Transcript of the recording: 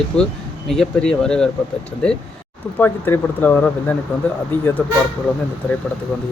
மிகப்பெரிய வரவேற்பை பெற்றது. துப்பாக்கி திரைப்படத்தில் வர வில்லனுக்கு வந்து அதிக எதிர்பார்ப்புகள் வந்து இந்த திரைப்படத்துக்கு வந்து.